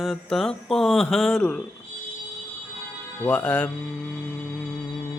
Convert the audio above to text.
تقهر. وأما.